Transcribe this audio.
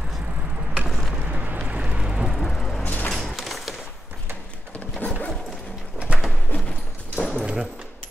Dobra.